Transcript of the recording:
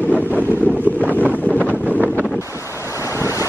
(no speech)